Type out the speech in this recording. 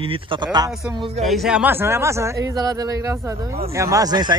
Tá. Essa música aí. É, isso é Amazon, é Amazon, né? A risada dela é engraçada. É Amazon isso aí.